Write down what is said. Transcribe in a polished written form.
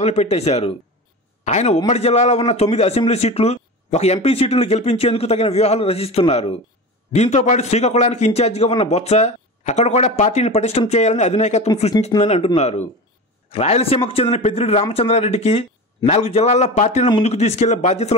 మొదలుపెట్టేశారు. ఆయన ఉమ్మడి జిల్లాలో ఉన్న 9 అసెంబ్లీ సీట్లు, ఒక ఎంపీ సీటును గెలిపించేందుకు తగిన వ్యూహాలు రచిస్తున్నారు. దీంతో పాటు శ్రీకాకుళానికి ఇన్ఛార్జిగా ఉన్న బొత్స అక్కడ కూడా పార్టీని పటిష్టం చేయాలని అధినాయకత్వం సూచించిందని అంటున్నారు. రాయలసీమకు చెందిన పెద్దిరెడ్డి రామచంద్రారెడ్డికి 4 జిల్లాల్లో పార్టీని ముందుకు తీసుకెళ్లే బాధ్యతలు